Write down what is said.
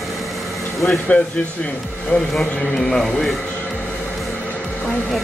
Wait first, Jason. That one is not doing me now. Wait. Go ahead.